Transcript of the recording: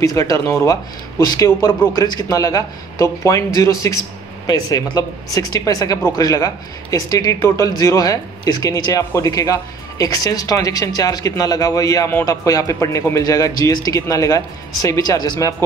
का टर्नओवर हुआ। उसके ऊपर ब्रोकरेज कितना लगा तो 0.06 पैसे, मतलब 60 पैसा का ब्रोकरेज लगा। STT total 0 है। इसके नीचे आपको दिखेगा exchange transaction charge कितना लगा हुआ है, ये अमाउंट आपको यहाँ पे पढ़ने को मिल जाएगा। GST कितना लगा है, सभी चार्जेस मैं आपको।